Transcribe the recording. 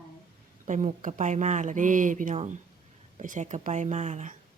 ไปมุกก็ไปมาละเด้พี่น้อง ไปไสก็ไปมาละ